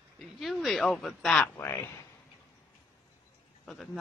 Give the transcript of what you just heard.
They're usually over that way, but they're not.